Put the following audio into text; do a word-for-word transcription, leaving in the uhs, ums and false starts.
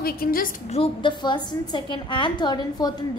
We can just group the first and second and third and fourth in